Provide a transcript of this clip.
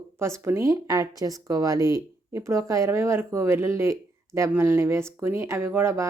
పసుపుని యాడ్ చేసుకోవాలి. ఇప్పుడు ఒక 20 వరకు వెల్లుల్లి రెమ్మల్ని వేసుకుని అవి కూడా బాగా.